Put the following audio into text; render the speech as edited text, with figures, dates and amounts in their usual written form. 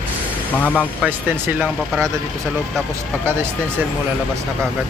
Mga magpa-stencil lang ang paparada dito sa loob, tapos pagka-stencil mo lalabas na kaagad.